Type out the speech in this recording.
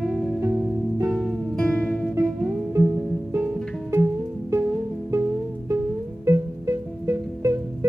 (no speech)